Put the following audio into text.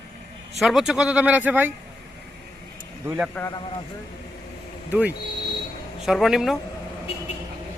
সর্বোচ্চ কত দামের আছে ভাই? 2 লাখ টাকা দামের আছে। দুই। সর্বনিম্ন?